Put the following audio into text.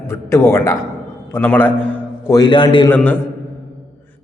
വിട്ടുപോകണ്ട. അപ്പം നമ്മളെ കൊയിലാണ്ടിയിൽ നിന്ന്